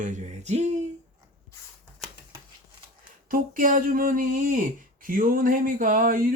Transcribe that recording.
보여줘야지. 토끼 아주머니, 귀여운 해미가.